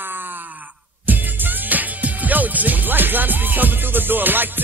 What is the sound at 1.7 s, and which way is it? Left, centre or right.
Music, right.